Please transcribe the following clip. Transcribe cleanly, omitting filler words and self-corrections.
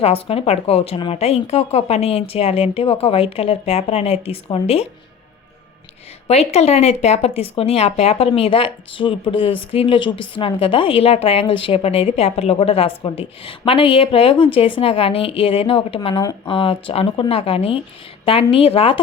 రాసుకొని పడుకోవచ్చు అనమాట. ఇంకా ఒక పని ఏం చేయాలి అంటే ఒక white colour paper అనేది తీసుకోండి. వైట్ కలర్ అనేది పేపర్ తీసుకొని ఆ పేపర్ మీద ఇప్పుడు స్క్రీన్లో చూపిస్తున్నాను కదా, ఇలా ట్రయాంగిల్ షేప్ అనేది పేపర్లో కూడా రాసుకోండి. మనం ఏ ప్రయోగం చేసినా కానీ, ఏదైనా ఒకటి మనం అనుకున్నా కానీ దాన్ని రాత.